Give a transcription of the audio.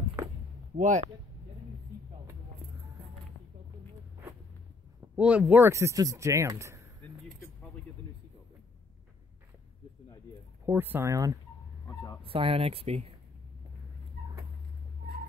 What? Get a new seatbelt for one. Seatbelt didn't work. Well, it works, it's just jammed. Then you should probably get the new seatbelt then. Just an idea. Poor Scion. Watch out. Scion XB.